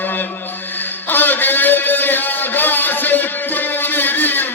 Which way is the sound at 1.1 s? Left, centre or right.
Left.